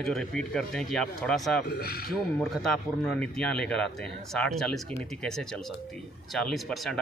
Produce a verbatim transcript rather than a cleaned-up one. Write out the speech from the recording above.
जो रिपीट करते हैं कि आप थोड़ा सा क्यों मूर्खतापूर्ण नीतियाँ लेकर आते हैं। साठ चालीस की नीति कैसे चल सकती है? चालीस परसेंट।